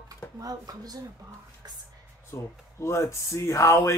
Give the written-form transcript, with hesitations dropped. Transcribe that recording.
Wow, it comes in a box. So let's see how it